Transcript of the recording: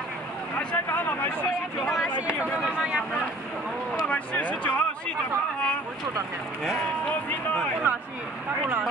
来，下一个号码牌49号的来宾有没有在现场呢？号码牌49号，49号。そうだね。 49。タコの足。